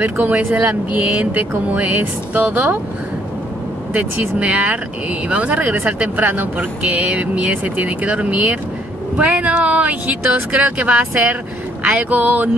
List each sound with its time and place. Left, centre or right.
0.0 s speech: right
3.9 s speech: right